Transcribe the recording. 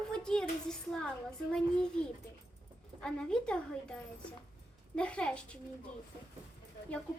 Воді розіслала зелені віти, а на вітах гойдаються нехрещені діти. Як у